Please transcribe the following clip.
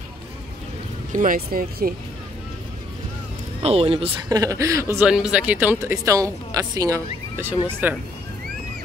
O que mais tem aqui? Ó, o ônibus. Os ônibus aqui estão assim, ó. Deixa eu mostrar.